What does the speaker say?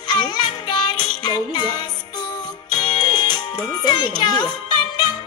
Alam dari Bau juga. Atas bukit. Baunya kayaknya belum mandi ya.